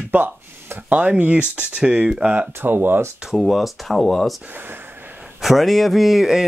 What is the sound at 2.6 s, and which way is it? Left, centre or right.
Speech, right.